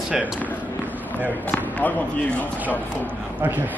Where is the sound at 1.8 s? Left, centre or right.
Centre.